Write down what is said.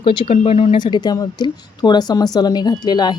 Chicken बनवण्यासाठी त्यामधील थोडासा मसाला मी घातलेला आहे.